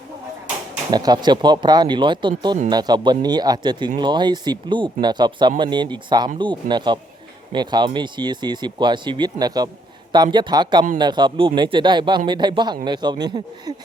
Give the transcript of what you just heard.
นะครับ เฉพาะพระนี่100ต้นๆนะครับ วันนี้อาจจะถึง110รูปนะครับสามเณรอีก3รูปนะครับ แม่ขาวแม่ชี40กว่าชีวิตนะครับ ตามยถากรรมนะครับ รูปไหนจะได้บ้างไม่ได้บ้างนะครับนี่